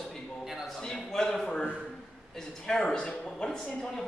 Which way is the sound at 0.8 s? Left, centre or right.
Centre.